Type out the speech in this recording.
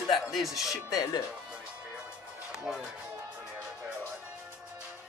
At that, there's a ship there, look. Yeah.